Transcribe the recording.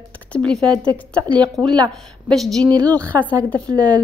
تكتب لي في هذاك التعليق ولا باش تجيني للخاص هكذا في.